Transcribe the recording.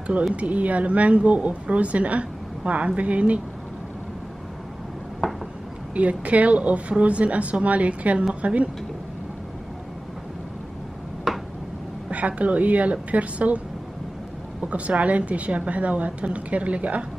Kaloo inta ii yaalo mango oo frozen ah, waa cambaheeni, iyo kale oo frozen ah. Soomaaliya kale ma qabin. Waxaa kaloo ii yaalo parsley oo kabsar caleenta shaabahda, waa tan curlyga ah.